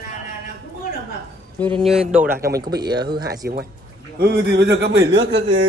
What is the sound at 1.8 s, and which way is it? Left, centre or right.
Speech, centre.